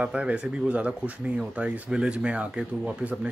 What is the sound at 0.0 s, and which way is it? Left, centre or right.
Speech, centre.